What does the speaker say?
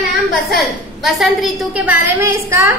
नाम बसंत, बसंत ऋतु के बारे में इसका।